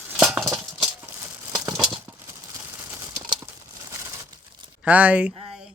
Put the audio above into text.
Hi.